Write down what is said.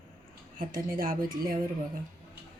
हाताने दाबल्यावर बघा.